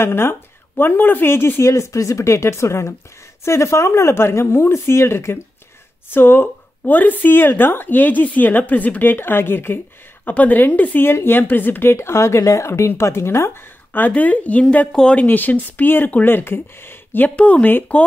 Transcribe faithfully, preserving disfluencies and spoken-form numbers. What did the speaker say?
One mole of A G C L is precipitated சொல்கிறாங்க. So இந்த ஃபார்முலாவில் பாருங்கள், மூணு சிஎல் இருக்குது. ஸோ ஒரு சிஎல் தான் ஏஜிசிஎல்ல ப்ரிசிபிடேட் ஆகியிருக்கு. அப்போ அந்த ரெண்டு சிஎல் ஏன் ப்ரிசிபிடேட் ஆகலை அப்படின்னு பார்த்தீங்கன்னா, அது இந்த கோஆர்டினேஷன் ஸ்பியருக்குள்ளே இருக்குது. எப்போவுமே கோ.